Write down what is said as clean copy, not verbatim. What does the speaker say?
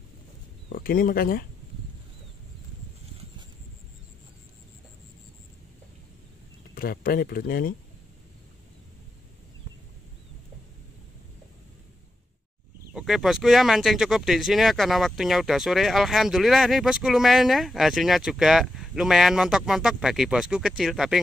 Kok gini makanya? Berapa ini belutnya ini? Oke bosku ya, mancing cukup di sini ya karena waktunya udah sore. Alhamdulillah ini bosku lumayan ya. Hasilnya juga lumayan montok-montok bagi bosku kecil, tapi.